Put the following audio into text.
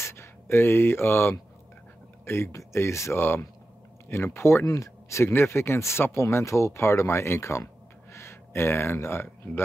An important, significant supplemental part of my income. And